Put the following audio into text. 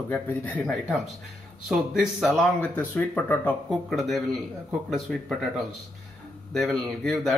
Get vegetarian items. So this along with the sweet potato cooked, they will cook the sweet potatoes. They will give that.